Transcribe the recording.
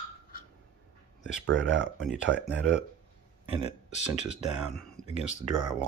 They spread out when you tighten that up and it cinches down against the drywall.